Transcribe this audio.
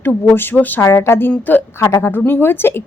একটু বসবো, সারাটা দিন তো খাটাখাটুনি হয়েছে।